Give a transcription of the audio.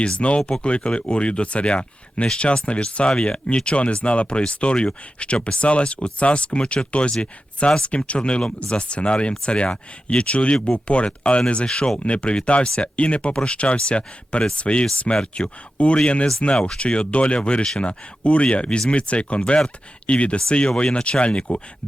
І знову покликали Урію до царя. Нещасна Вірсавія нічого не знала про історію, що писалась у царському чертозі царським чорнилом за сценарієм царя. Її чоловік був поряд, але не зайшов, не привітався і не попрощався перед своєю смертю. Урія не знав, що його доля вирішена. Урія, візьми цей конверт і віддаси його воєначальнику.